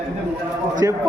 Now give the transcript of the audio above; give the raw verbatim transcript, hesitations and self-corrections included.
చెప్పు.